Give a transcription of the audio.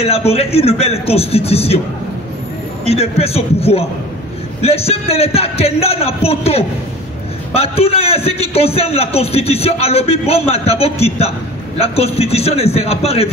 Élaborer une belle constitution. UDPS au pouvoir. Le chef de l'État kenda na poto. Batuna ya ce qui concerne la constitution, alobi bomata bokita. La constitution ne sera pas.